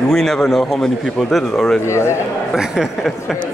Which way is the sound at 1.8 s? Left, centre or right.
Left.